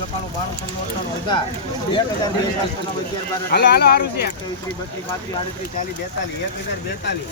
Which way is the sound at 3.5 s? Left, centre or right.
Left.